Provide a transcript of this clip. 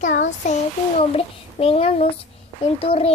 Sea tu nombre, vénganos en tu reino.